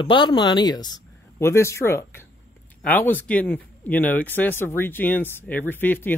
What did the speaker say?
The bottom line is, with this truck, I was getting, you know, excessive regens every 50,